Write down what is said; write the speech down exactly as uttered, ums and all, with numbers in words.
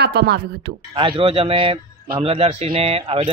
આપવામાં આવ્યું હતું. આજ રોજ અમે મામલતદારશ્રીને આવેદન.